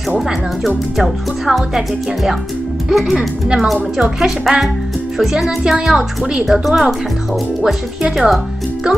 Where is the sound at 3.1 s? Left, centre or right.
Centre.